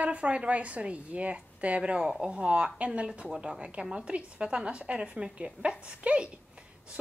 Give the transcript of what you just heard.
Göra fried rice så är det jättebra att ha 1 eller 2 dagar gammalt ris, för att annars är det för mycket vätska i.